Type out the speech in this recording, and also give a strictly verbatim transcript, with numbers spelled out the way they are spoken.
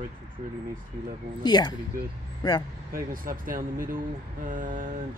Which really needs to be level, and that's Yeah. pretty good. Yeah. Paving slabs down the middle, and